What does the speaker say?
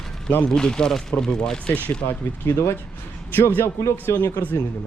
Нам будуть зараз пробивати, все считати, відкидувати. Чого взяв кульок, сьогодні корзини немає.